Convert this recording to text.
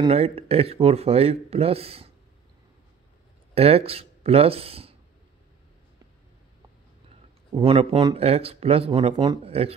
Write x power 5 plus x plus 1 upon x plus 1 upon x.